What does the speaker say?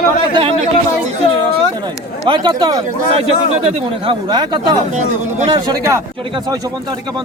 দেখেন না কি করে, অসুবিধা নাই। ভাই কত? 400 কিনে দিয়ে দিব না খাবো। হ্যাঁ কত? 1500 টাকা, টাকা 650 টাকা।